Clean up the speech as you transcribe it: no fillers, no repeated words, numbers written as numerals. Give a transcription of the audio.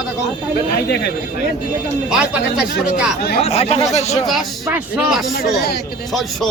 হয় পাকা 400 টাকা, 500, 600।